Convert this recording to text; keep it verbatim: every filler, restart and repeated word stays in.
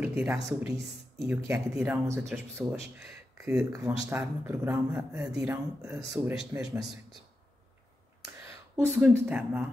Dirá sobre isso e o que é que dirão as outras pessoas que, que vão estar no programa, dirão sobre este mesmo assunto. O segundo tema.